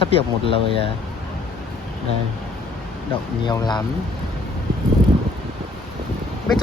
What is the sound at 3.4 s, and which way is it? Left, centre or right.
Speech, centre.